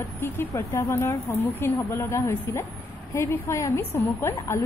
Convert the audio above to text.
কি কি প্ৰত্যাহ্বানৰ সন্মুখীন হ'ব লগা হৈছিলে, সেই বিষয়ে আমি চমুকৈ।